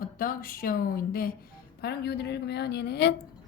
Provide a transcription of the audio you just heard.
A dog show인데 발음 기호들을 읽으면 얘는